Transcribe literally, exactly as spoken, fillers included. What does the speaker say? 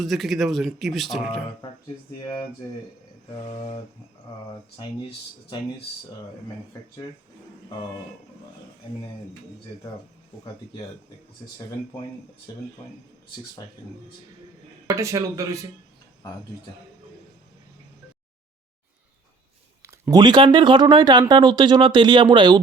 দেখে কি বুঝেন কি পিস্তল এটা? কার্ট্রিজ দিয়া যে এটা Chinese Chinese manufacture, এমনি যেটা পোকা থেকে দেখতেছে seven point seven point six five M আছে। কয়টা শেল উদ্ধার হয়েছে? দুইটা। গুলিকাণ্ডের ঘটনায় টানটান উত্তেজনা তেলিয়ামুড়ায়।